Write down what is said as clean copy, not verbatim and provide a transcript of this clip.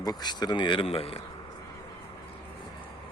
Bakışlarını yerim ben ya.